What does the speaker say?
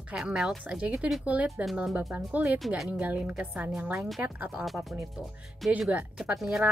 Kayak melts aja gitu di kulit dan melembabkan kulit, nggak ninggalin kesan yang lengket atau apapun itu. Dia juga cepat menyerap.